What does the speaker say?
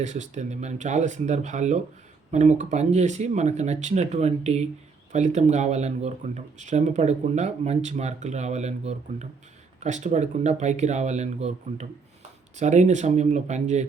వస్తుంది. మనం చాలా సందర్భాల్లో మనం ఒక పని చేసి మనకు నచ్చినటువంటి ఫలితం కావాలని కోరుకుంటాం. శ్రమ పడకుండా మంచి మార్కులు రావాలని కోరుకుంటాం. కష్టపడకుండా పైకి రావాలని కోరుకుంటాం. సరైన సమయంలో పని.